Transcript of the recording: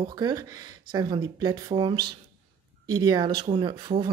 Zijn van die platforms. Ideale schoenen voor.